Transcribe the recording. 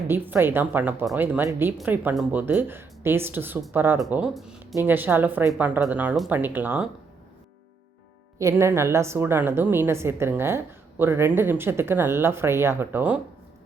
Deep fry தான் பண்ண போகிறோம். இது மாதிரி டீப் ஃப்ரை பண்ணும்போது டேஸ்ட்டு சூப்பராக இருக்கும். நீங்கள் ஷாலோ ஃப்ரை பண்ணுறதுனாலும் பண்ணிக்கலாம். எண்ணெய் நல்லா சூடானதும் மீனை சேர்த்துருங்க. ஒரு 2 நிமிஷத்துக்கு நல்லா ஃப்ரை ஆகட்டும்.